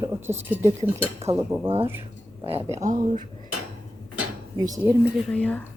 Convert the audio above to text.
32 döküm kek kalıbı var. Bayağı bir ağır. 120 liraya.